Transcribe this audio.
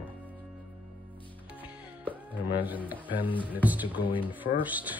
I imagine the pen needs to go in first.